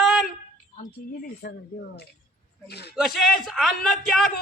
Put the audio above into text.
आमची गेली सगळं देव. तसेच अन्न त्याग.